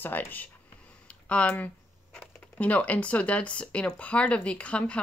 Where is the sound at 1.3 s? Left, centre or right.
Left.